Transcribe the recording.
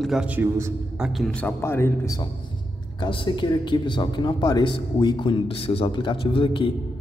Aplicativos aqui no seu aparelho, pessoal. Caso você queira aqui, pessoal, que não apareça o ícone dos seus aplicativos aqui,